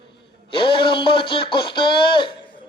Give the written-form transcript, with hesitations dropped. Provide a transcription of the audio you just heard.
एक नंबरची कुस्ती.